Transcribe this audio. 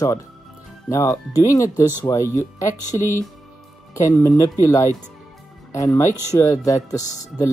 Now, doing it this way, you actually can manipulate and make sure that the